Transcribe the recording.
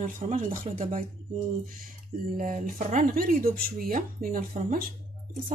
الفرماج ندخلوه دابا الفران غير يذوب شوية لينا الفرماج.